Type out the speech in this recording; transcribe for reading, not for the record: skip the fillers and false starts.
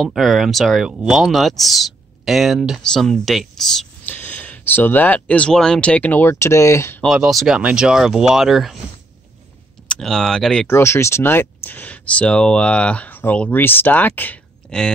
Walnuts and some dates. So that is what I am taking to work today. Oh, I've also got my jar of water. I got to get groceries tonight, so I'll restock.